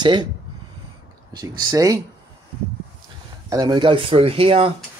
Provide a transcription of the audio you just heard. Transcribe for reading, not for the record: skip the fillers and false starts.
Here, as you can see. And then we go through here.